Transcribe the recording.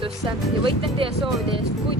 Ja võitlen teie soovide Eest, kuid.